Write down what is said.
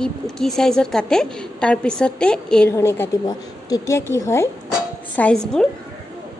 কি চাইজত কাটে, তাৰপিছতে এই ধৰণে কাটিব। তেতিয়া কি হয়, চাইজবোৰ।